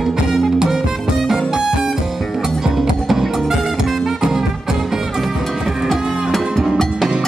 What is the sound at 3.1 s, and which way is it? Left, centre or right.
Music, centre.